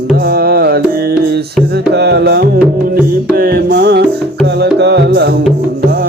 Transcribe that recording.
ఉండాలి, చిరకాలం నీ ప్రేమ కలకాలం.